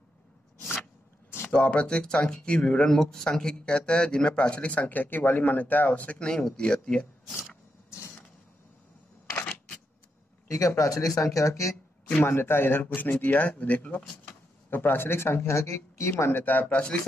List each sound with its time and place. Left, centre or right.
1.5 s speech: centre
9.3 s camera: left
10.8 s speech: left
12.3 s speech: left
14.2 s speech: left
16.4 s speech: left